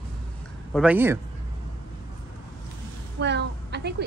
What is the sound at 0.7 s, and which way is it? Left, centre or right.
Speech, centre.